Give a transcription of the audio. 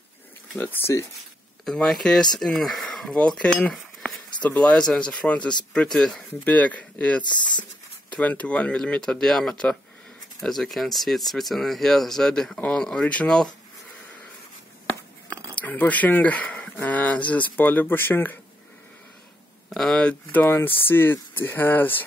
Let's see. In my case, in Volcane, stabilizer in the front is pretty big. It's 21 millimeter diameter. As you can see, it's written in here, Z on original bushing, and this is poly bushing. I don't see it has.